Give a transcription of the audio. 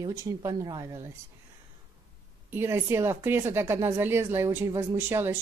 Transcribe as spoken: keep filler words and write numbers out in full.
Ей очень понравилось. Ира села в кресло, так она залезла и очень возмущалась.